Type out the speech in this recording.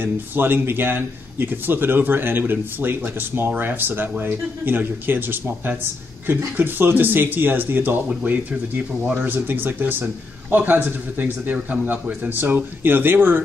And flooding began, you could flip it over and it would inflate like a small raft, so that way, you know, your kids or small pets could float to safety as the adult would wade through the deeper waters and things like this, and all kinds of different things that they were coming up with. And so, you know, they were